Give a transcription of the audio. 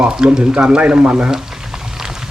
อบรวมถึงการไล่น้ำมันนะฮะ